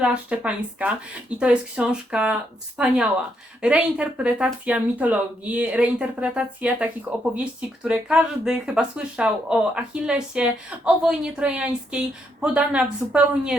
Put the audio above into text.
Szczepańska i to jest książka wspaniała. Reinterpretacja mitologii, reinterpretacja takich opowieści, które każdy chyba słyszał o Achillesie, o wojnie trojańskiej, podana w zupełnie